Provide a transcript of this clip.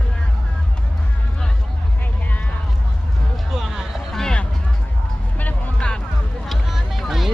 เนี่ย ไม่ได้คลุกน้ำตาล